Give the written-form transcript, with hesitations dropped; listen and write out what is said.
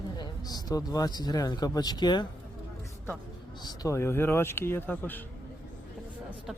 120 гривень. Кабачки? 100. 100. І огірочки є також.